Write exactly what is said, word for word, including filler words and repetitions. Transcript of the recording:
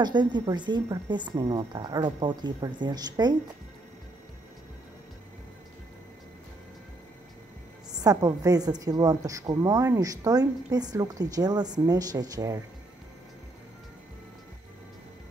Vazhdojmë t'i përziejmë për pesë minuta. Roboti i përzien shpejt. Sapo vezët filluan të shkumohen, i shtojmë pesë lugë të gjellës me sheqer.